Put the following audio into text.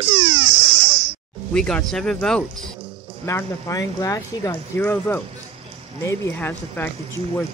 We got 7 votes. Magnifying Glass, you got 0 votes. Maybe it has the fact that you were